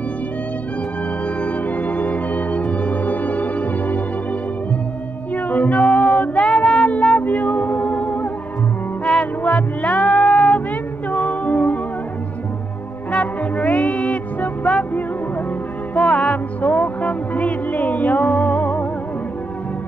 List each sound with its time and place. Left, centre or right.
1.2 s organ: left
5.3 s music: left
6.4 s music: centre
7.2 s music: left
13.1 s music: left